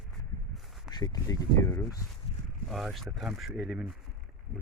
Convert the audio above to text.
Bu şekilde gidiyoruz. Ağaç da tam şu elimin.